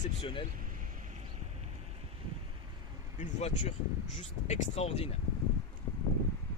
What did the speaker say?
Exceptionnel. Une voiture juste extraordinaire.